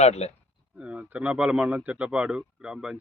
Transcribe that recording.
తిరుమలాయపాలెం మండలం తెట్లపాడు గ్రామ పంచాయతీ.